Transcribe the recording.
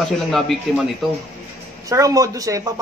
Silang nabiktima nito. Sir, ang modus eh,